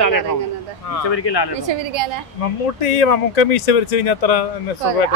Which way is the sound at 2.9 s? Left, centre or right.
Left.